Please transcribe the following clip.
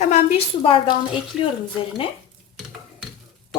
Hemen bir su bardağını ekliyorum üzerine. Bu